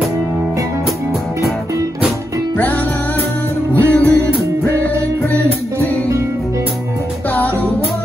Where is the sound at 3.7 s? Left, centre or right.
Left.